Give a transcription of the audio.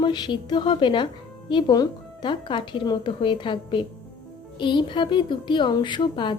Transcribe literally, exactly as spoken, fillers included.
সিদ্ধ হবে না এবং তা কাঠির মতো হয়ে থাকবে। এইভাবে দুটি অংশ বাদ।